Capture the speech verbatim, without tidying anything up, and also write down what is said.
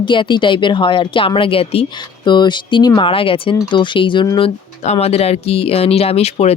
জ্ঞাতি টাইপের হয় আর কি, আমরা জ্ঞাতি। তো তিনি মারা গেছেন, তো সেই জন্য আমাদের আর কি নিরামিষ পড়ে।